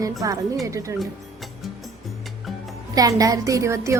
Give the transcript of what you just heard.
ഞാൻ പറഞ്ഞു കേട്ടിട്ടുണ്ട്. 2021.